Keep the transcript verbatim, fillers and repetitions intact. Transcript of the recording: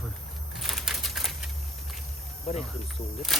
บ่ได้ขึ้นสูงเด้อ